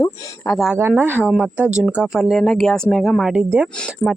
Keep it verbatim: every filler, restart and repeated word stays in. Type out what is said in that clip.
ಅದಾಗನ ಮತ್ತು ಜುನ್ಕಾ ಪಲ್ಯನ ಗ್ಯಾಸ್ ಮ್ಯಾಗ ಮಾಡಿದ್ದೆ. ಮತ್ತು.